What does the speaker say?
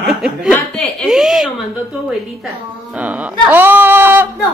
Mate, este te lo mandó tu abuelita. Oh.